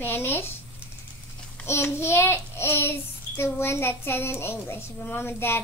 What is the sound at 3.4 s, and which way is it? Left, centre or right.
A child's voice, left.